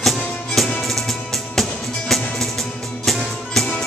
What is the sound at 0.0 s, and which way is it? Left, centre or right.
Music, centre.